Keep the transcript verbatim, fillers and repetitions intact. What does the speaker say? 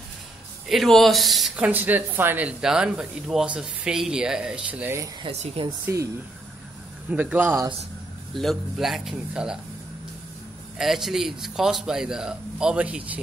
It was considered final done, but it was a failure actually. As you can see, the glass looked black in color. Actually, it's caused by the overheating.